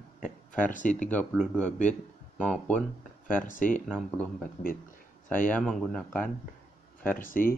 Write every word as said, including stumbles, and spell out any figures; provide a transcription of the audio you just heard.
versi tiga puluh dua bit maupun versi enam puluh empat bit. Saya menggunakan versi.